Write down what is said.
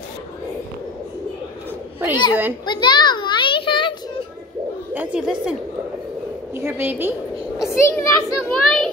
What are you doing? Was that a lion hunt? Ezzy, listen. You hear baby? I think that's a lion.